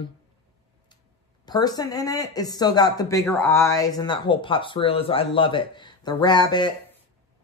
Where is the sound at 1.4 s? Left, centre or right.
Centre.